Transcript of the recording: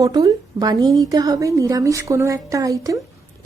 পটল বানিয়ে নিতে হবে নিরামিষ কোনো একটা আইটেম।